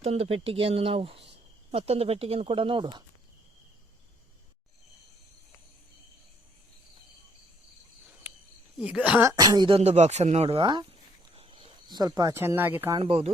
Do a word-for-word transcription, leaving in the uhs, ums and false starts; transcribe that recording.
ಮತ್ತೊಂದು ಪೆಟ್ಟಿಗೆಯನ್ನು ನಾವು ಮತ್ತೊಂದು ಪೆಟ್ಟಿಗೆಯನ್ನು ಕೂಡ ನೋಡುವ. ಈಗ ಇದೊಂದು ಬಾಕ್ಸನ್ನು ನೋಡುವ, ಸ್ವಲ್ಪ ಚೆನ್ನಾಗಿ ಕಾಣ್ಬೋದು.